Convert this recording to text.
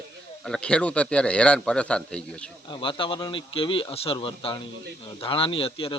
એટલે ખેડૂત અત્યારે હેરાન પરેશાન થઈ ગયો છે. આ વાતાવરણની કેવી અસર વર્તાણી ધાણાની અત્યારે?